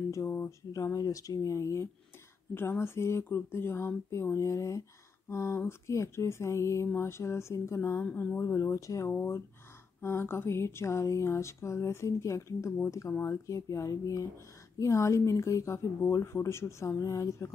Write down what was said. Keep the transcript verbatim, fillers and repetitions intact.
जो drama industry में आई हैं। ड्रामा सीरियल कुर्बतें जो हम पे ऑन एयर है, आ, उसकी एक्ट्रेस हैं ये। माशाल्लाह से इनका नाम अनमोल बलोच है और काफ़ी हिट जा रही हैं आजकल। वैसे इनकी एक्टिंग तो बहुत ही कमाल की है, प्यारी भी हैं, लेकिन हाल ही में इनका ये काफ़ी बोल्ड फ़ोटोशूट सामने आया जिस पर।